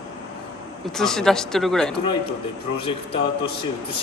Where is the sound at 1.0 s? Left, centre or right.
Centre.